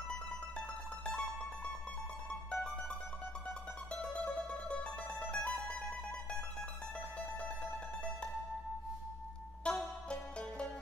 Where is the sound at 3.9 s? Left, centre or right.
Centre.